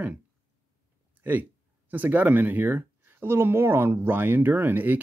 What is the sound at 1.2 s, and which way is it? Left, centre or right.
Speech, right.